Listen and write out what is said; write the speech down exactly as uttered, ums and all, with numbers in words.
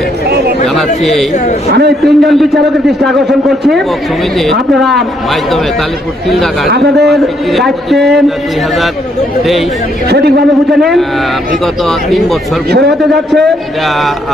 জানাচ্ছি এই আমি তিনজন বিচারকের দৃষ্টি আকর্ষণ করছি। সমিতির আপনারা মাধ্যমে তালিপুর তিলডাঙ্গা আপনাদের দায়িত্বে দুই হাজার তেইশ সঠিকভাবে বুঝে নেন। বিগত তিন বছর শুরু হতে যাচ্ছে। এটা।